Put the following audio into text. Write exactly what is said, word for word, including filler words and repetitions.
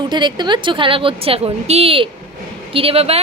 উঠে দেখতে পাচ্ছ খেলা করছে এখন। কি কি রে বাবা?